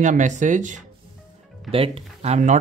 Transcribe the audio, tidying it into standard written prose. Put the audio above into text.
A message that I am not